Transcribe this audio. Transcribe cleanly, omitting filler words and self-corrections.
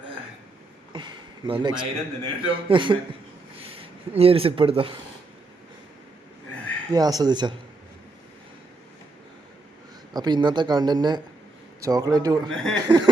നല്ല നീ ഒരു സിപ്പ് എടുത്തോ, നീ ആസ്വദിച്ചോ. അപ്പോൾ ഇന്നത്തെ കണ്ടന്റ് ചോക്ലേറ്റ്.